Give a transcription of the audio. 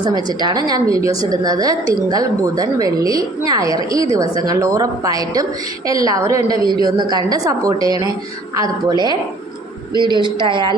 വെച്ചിട്ടാണ് ഞാൻ വീഡിയോസ് ഇടുന്നത്. തിങ്കൾ, ബുധൻ, വെള്ളി, ഞായർ ഈ ദിവസങ്ങളിൽ ഉറപ്പായിട്ടും എല്ലാവരും എന്റെ വീഡിയോ ഒന്ന് കണ്ട് സപ്പോർട്ട് ചെയ്യണേ. അതുപോലെ വീഡിയോ ഇഷ്ടമായാൽ.